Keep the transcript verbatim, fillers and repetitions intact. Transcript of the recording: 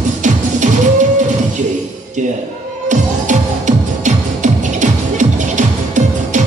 D J J.